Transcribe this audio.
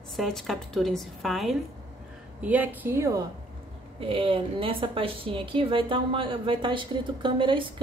Set Capture File. E aqui, ó, nessa pastinha aqui vai tá escrito câmera.